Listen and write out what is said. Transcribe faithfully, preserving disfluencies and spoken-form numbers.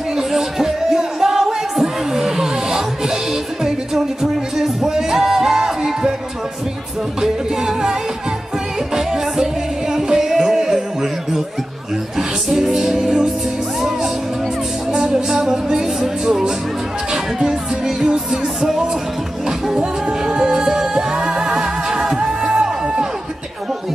You don't care. You know exactly what Oh, please, baby, don't you treat me this way. I'll be back on my feet someday. Right every Never be I'm No, there ain't nothing you can say. You see so, I don't have my things to go. I guess if you see so.